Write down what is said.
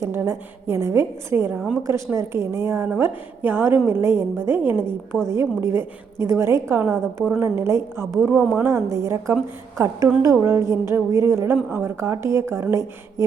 இருக்கின்றன. எனவே ஸ்ரீ ராமகிருஷ்ணருக்கு இணையானவர் யாரும் இல்லை என்பதே எனது இப்போதைய முடிவு. இதுவரை காணாத பூரண நிலை, அபூர்வமான அந்த இரக்கம், கட்டுண்டு உழல்கின்ற உயிர்களிடம் அவர் காட்டிய கருணை.